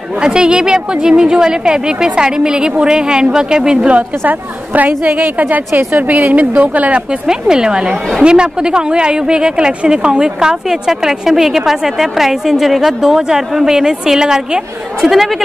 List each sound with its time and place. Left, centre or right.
0.2 s speech: centre
4.2 s a woman's voice: right
7.1 s speech: centre